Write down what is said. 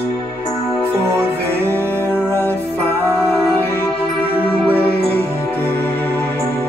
For there I find you waiting.